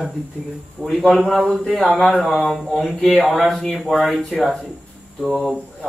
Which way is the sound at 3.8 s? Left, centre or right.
Centre.